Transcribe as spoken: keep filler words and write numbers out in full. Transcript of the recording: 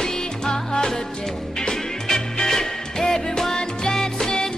Holiday. Everyone dancing.